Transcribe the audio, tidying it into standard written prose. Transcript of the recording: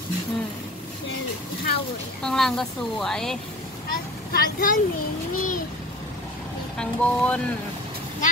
ข้างล่างก็สวย ข้างเทิงนี้นี่ ข้างบน